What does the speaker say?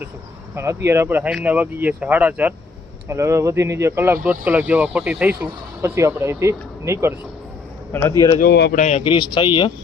અને અત્યારે આપણે સાંજના વાગી ગયા છે 4:30, એટલે હવે વધીને જે કલાક દોઢ કલાક જેવા ખોટી થઈશું, પછી આપણે અહીંથી નીકળશું. અને અત્યારે જો આપણે અહીંયા ગ્રીસ થઈએ.